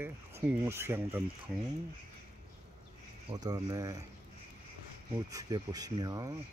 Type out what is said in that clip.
홍수양단풍, 그 다음에 우측에 보시면